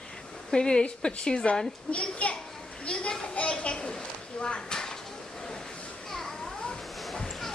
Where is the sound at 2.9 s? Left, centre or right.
Left.